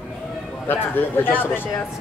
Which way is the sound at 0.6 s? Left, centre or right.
Left.